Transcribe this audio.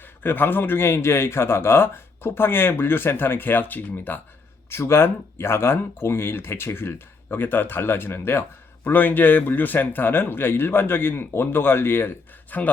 그래서 방송 중에 이제 이렇게 하다가 쿠팡의 물류센터는 계약직입니다. 주간, 야간, 공휴일, 대체휴일 여기에 따라 달라지는데요. 물론 이제 물류센터는 우리가 일반적인 온도 관리에